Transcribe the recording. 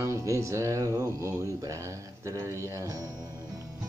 Zmizel můj bratr Jan.